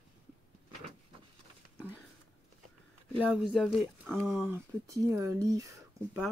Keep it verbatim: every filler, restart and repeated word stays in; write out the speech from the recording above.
Là, vous avez un petit euh, leaf qu'on parle.